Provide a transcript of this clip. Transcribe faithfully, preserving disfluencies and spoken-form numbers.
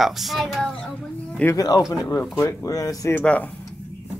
House. I go open it. You can open it real quick. We're gonna see about.